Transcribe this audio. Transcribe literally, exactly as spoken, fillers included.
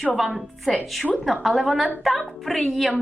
Вам це чутно, але вона так приємно.